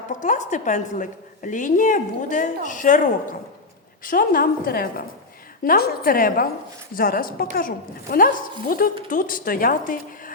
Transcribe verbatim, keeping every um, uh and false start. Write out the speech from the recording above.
Покласти пензлик, лінія буде широка. Що нам треба? Нам треба, зараз покажу. У нас будуть тут стояти.